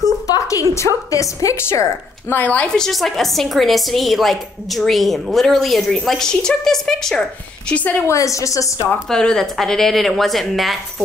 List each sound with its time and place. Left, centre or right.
0.0 s a sound: left
1.7 s a woman's voice: left
2.4 s a woman's voice: left
2.9 s a woman's voice: centre
7.7 s a woman's voice: left
8.1 s a woman's voice: left
9.1 s a woman's voice: centre